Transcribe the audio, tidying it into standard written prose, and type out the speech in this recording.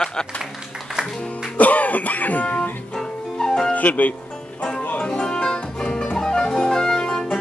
Should be.